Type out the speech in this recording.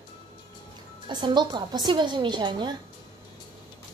Assemble tuh apa sih bahasa Indonesianya?